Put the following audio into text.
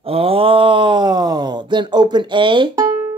Oh, then open A.